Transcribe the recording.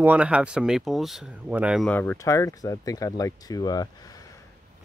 Want to have some maples when I'm retired, because I think I'd like to